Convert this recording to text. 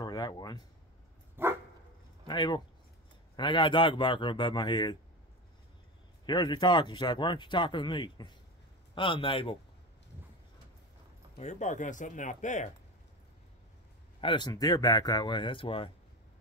Over that one. Mabel. And I got a dog barking above my head. She hears me talking. She's like, why aren't you talking to me? Huh, Mabel? Well, you're barking at something out there. There's some deer back that way, that's why.